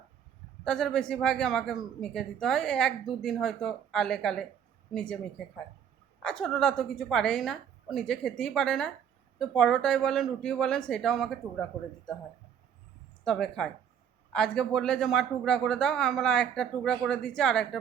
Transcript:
তাছাড়া বেশিরভাগই আমাকে মেখে দিতে হয়। এক দুদিন হয়তো আলে কালে নিজে মেখে খায়। আর ছোটোরা তো কিছু পারেই না, ও নিজে খেতেই পারে না। তো পরোটাই বলেন, রুটিই বলেন, সেটাও আমাকে টুকরা করে দিতে হয়, তবে খায়। আজকে বললে যে মা টুকরা করে দাও, আমরা একটা টুকরা করে দিচ্ছি আর একটা।